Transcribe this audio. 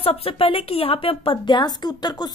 सबसे पहले कि यहाँ पे हम पद्यांश के उत्तर को